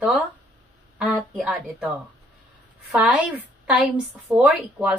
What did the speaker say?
Ito at i-add ito. 5 times 4 equals